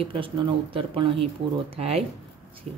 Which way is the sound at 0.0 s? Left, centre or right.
Right.